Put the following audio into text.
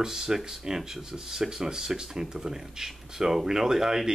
6 inches. It's 6 1/16 of an inch. So we know the ID.